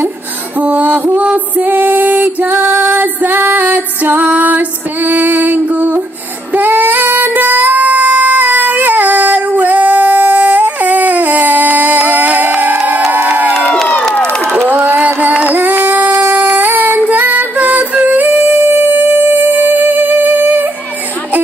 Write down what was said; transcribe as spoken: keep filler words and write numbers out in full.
Oh, say does that star-spangled banner yet wave o'er the land of the free?